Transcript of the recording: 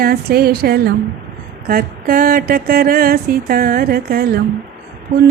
శ్లేషలం కర్కాటకరాశి తారకలం.